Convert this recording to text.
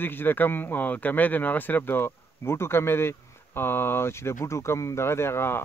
کې چې د کم کمی دی، نو هغه صرف د بوټو کمی دی، چې د بوټو کم دغه دی هغه.